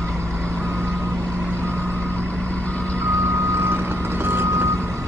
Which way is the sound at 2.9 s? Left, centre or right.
Right.